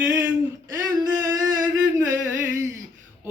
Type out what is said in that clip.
Ellerine.